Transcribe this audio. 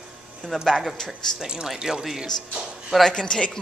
in the bag of tricks that you might be able to use. But I can take